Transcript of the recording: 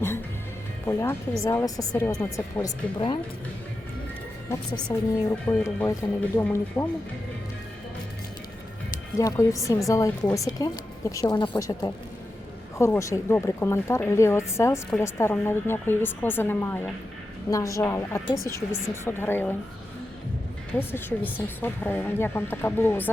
Поляки взялися серйозно, це польський бренд. Як це все однією рукою робити, невідомо нікому. Дякую всім за лайкосики. Якщо ви напишете хороший, добрий коментар, Ліоцел з поліестером, навіть ніякої віскози немає. На жаль, а 1800 гривень. 1800 гривень. Як вам така блуза?